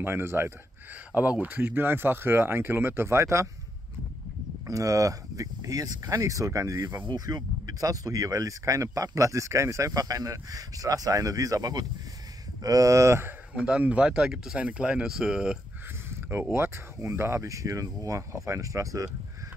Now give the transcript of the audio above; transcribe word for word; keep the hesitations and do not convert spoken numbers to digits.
Meine Seite. Aber gut, ich bin einfach äh, ein Kilometer weiter. Äh, hier ist gar nichts organisiert. Wofür bezahlst du hier? Weil es keine Parkplatz ist, kein, ist einfach eine Straße, eine Wiese. Aber gut. Äh, und dann weiter gibt es ein kleines äh, Ort und da habe ich irgendwo auf einer Straße.